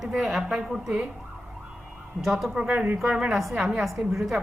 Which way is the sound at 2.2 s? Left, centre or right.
Centre.